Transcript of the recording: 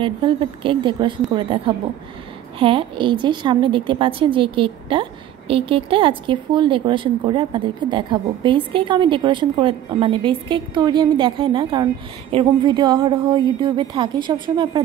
Red velvet cake decoration করে দেখাবো। হ্যাঁ, এই যে সামনে দেখতে পাচ্ছেন যে কেকটা, এই কেকটাই আজকে ফুল ডেকোরেশন করে আপনাদেরকে দেখাবো। বেস কেক আমি ডেকোরেশন করে, মানে বেস কেক তৈরি আমি দেখাই না, কারণ এরকম ভিডিও অহরহ ইউটিউবে থাকে সবসময়, আপনারা।